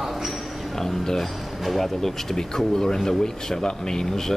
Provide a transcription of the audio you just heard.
And the weather looks to be cooler in the week, so that means